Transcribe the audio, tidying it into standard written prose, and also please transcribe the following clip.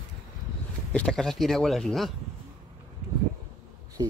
Esta casa tiene agua de la ciudad. Sí.